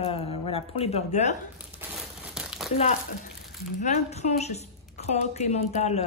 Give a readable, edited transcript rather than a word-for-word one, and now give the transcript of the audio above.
Voilà pour les burgers. Là, 20 tranches croque emmental.